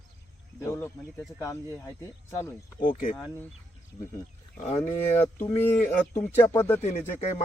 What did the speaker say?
Develop म्हणजे त्याचं काम जे आहे ते चालू आहे. आणि आणि तुम्ही तुमच्या पद्धतीने जे काही.